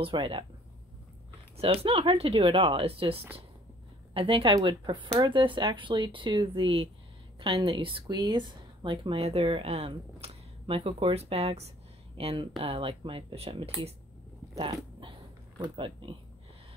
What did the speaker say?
Right up. So it's not hard to do at all. It's just, I think I would prefer this actually to the kind that you squeeze, like my other Michael Kors bags, and like my Pochette Métis, that would bug me.